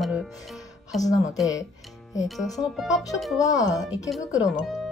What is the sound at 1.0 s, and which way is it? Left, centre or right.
Speech, centre.